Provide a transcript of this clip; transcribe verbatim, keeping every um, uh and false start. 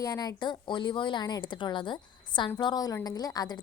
ചെയ്യാനായിട്ട് ഒലിവ് ഓയിലാണ് എടുത്തിട്ടുള്ളത്. സൺഫ്ലവർ ഓയിൽ ഉണ്ടെങ്കിൽ അതെടുത്ത്.